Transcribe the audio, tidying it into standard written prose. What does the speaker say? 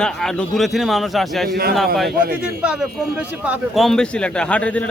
দূরে থেকে মানুষ আসে, আসে যদি না পায়। প্রতিদিন পাবে, কম বেশি পাবে। কম বেশি একটা হাটের দিন।